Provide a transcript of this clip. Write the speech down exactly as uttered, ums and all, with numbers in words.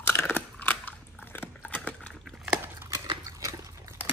(no speech)